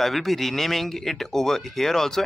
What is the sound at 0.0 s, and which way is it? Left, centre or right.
Speech, centre.